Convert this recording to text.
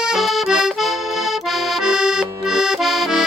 (no speech)